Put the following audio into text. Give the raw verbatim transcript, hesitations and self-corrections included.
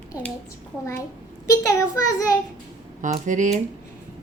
Evet, kolay. Bir tarafı hazır. Aferin.